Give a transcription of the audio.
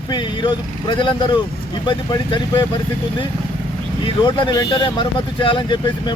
ఈరోజు ప్రజలందరూ ఇబ్బంది పడి చనిపోయే పరిస్థితి ఉంది. ఈ రోడ్లను వెంటనే మరమ్మతు చేయాలని చెప్పేసి మేము.